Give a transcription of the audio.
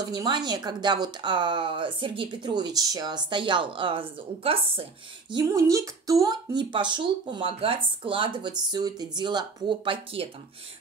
Внимание, когда вот Сергей Петрович стоял у кассы, ему никто не пошел помогать складывать все это дело по пакетам.